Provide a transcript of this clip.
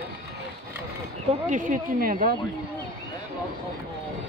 Tanto de fita emendada.